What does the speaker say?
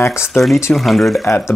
Max 3200 at the